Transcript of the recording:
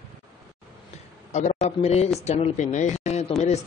अगर आप मेरे इस चैनल पे नए हैं तो मेरे इस